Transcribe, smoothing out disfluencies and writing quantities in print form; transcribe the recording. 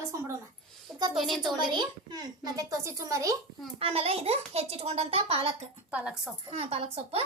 ಕಲ್ಸ್ಕೊಂಡ್ಬಿಡೋಣ. ಇದಕ್ಕೆ ತೋಸಿ ಚುಮ್ಮರಿ, ಮತ್ತೆ ತೋಸಿ ಚುಮ್ಮರಿ, ಆಮೇಲೆ ಇದು ಹೆಚ್ಚಿಟ್ಕೊಂಡಂತ ಪಾಲಕ್. ಪಾಲಕ್ ಸೊಪ್ಪು. ಪಾಲಕ್ ಸೊಪ್ಪು.